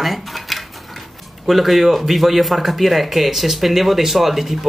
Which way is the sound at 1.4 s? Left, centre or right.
Centre.